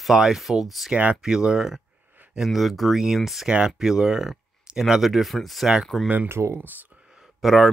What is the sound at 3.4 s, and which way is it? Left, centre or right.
Speech, centre.